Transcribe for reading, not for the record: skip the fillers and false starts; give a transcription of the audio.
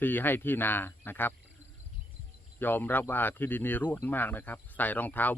ที่ให้ที่นานะครับ ยอมรับว่าที่ดินนี้ร่วนมากนะครับ ใส่รองเท้า